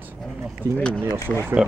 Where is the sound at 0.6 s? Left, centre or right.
Right.